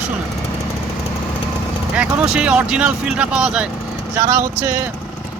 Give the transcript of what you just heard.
শুনে এখনও সেই অরিজিনাল ফিলটা পাওয়া যায়। যারা হচ্ছে।